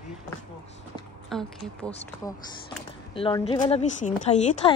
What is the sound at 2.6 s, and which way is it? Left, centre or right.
A woman's voice, centre.